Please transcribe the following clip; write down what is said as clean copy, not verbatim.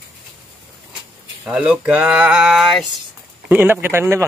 Halo guys. Ini inap kita ini, Bang.